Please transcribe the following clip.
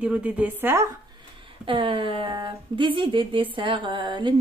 نديرو des desserts، des idées desserts.